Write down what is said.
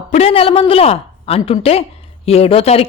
అప్పుడే నెలమందులా అంటుంటే 7వ తారీఖు.